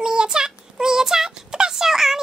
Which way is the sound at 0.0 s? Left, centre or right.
Centre.